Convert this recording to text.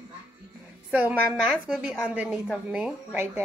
So my mask will be underneath of me right there.